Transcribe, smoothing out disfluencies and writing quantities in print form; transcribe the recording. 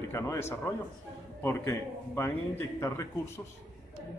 De Desarrollo, porque van a inyectar recursos.